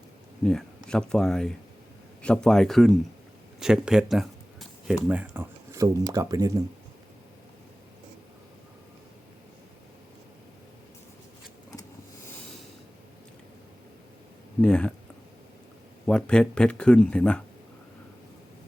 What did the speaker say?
เนี่ย sapphire ขึ้น เช็คเพชรนะ เห็นไหมเอาซูมกลับไปนิดนึง เนี่ยฮะ วัดเพชรเพชรขึ้นเห็นไหม